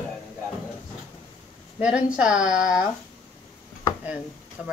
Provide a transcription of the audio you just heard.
Meron sa, ayan, sa.